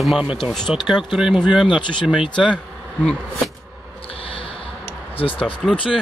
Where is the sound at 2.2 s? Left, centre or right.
Left.